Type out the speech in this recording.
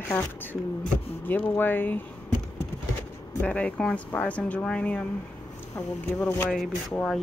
Have to give away that acorn spice and geranium. I will give it away before I